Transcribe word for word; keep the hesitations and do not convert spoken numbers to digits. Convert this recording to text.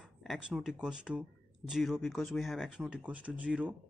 X naught equals to zero, because we have x naught equals to zero.